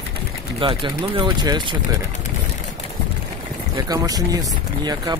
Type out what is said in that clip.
Да, тягнув його ЧС-4. Яка машиніст, ніяка.